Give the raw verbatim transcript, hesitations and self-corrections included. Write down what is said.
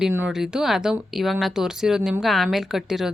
ನೋಡ್ರಿ ಇದು. ಅದು ಇವಾಗ ನಾ ತೋರಿಸಿರೋದು ನಿಮ್ಗೆ ಆಮೇಲೆ ಕಟ್ಟಿರೋದು.